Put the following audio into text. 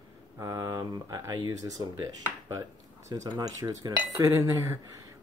I use this little dish. But since I'm not sure it's going to fit in there,